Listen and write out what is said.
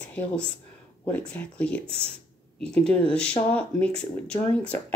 Tells what exactly it's. You can do it as a shot, mix it with drinks, or